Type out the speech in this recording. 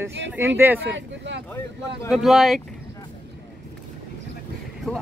In desert. Good luck.